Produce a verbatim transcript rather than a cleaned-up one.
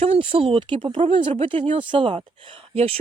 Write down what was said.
Він солодкий, попробуємо зробити з нього салат. Якщо